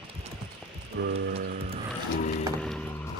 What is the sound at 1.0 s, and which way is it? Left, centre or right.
Music, right.